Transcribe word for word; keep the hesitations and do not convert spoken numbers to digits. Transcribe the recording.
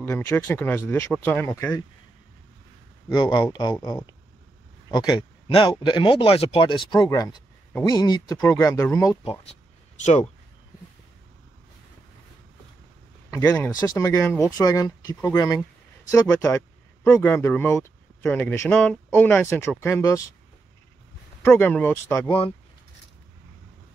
Let me check, synchronize the dashboard time, okay. Go out, out, out. Okay, now the immobilizer part is programmed. And we need to program the remote part. So, getting in the system again, Volkswagen, keep programming, select by type, program the remote, turn ignition on, oh nine central C A N bus, program remotes type one.